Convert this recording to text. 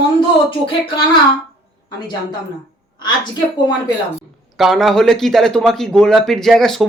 অন্ধ, চোখে কানা, আমি জানতাম না, আজকে প্রমাণ পেলাম। কানা হলে কি তাহলে তোমার কি গোলাপের জায়গায়?